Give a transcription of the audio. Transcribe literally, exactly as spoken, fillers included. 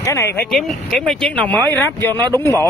Cái này phải kiếm kiếm mấy chiếc nào mới ráp vô nó đúng bộ.